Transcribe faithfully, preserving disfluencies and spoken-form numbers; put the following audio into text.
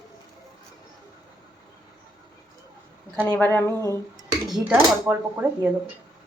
এখানে এবারে আমি এই ঘিটা অল্প অল্প করে দিয়ে দেবো।